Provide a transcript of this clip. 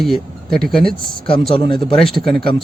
आहे त्या ठिकाणीच काम चालू नाही, तर बऱ्याच ठिकाणी काम.